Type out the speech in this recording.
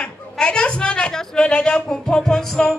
Ɛgya soro na ɛgya soro na ɛgya kumpɔmpɔn soro.